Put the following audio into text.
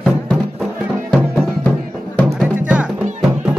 अरे चाचा।